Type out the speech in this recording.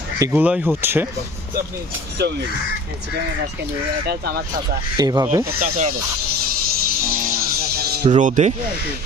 এগুলাই হচ্ছে এভাবে রোদে।